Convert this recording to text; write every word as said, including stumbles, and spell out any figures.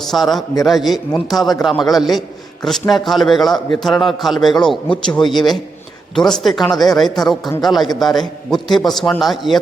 ಸಾರ, ಮಿರಾಗಿ ಮುಂತಾದ ಗ್ರಾಮಗಳಲ್ಲಿ ಕೃಷ್ಣಾ ಕಾಲುವೆಗಳ ವಿತರಣಾ ಕಾಲುವೆಗಳು ಮುಚ್ಚಿ ಹೋಗಿವೆ. ದುರಸ್ತಿ ಕಾಣದೆ ರೈತರು ಕಂಗಾಲಾಗಿದ್ದಾರೆ. ಗುತ್ತಿ ಬಸವಣ್ಣ.